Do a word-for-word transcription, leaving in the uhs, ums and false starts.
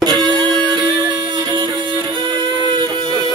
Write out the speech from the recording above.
(no speech)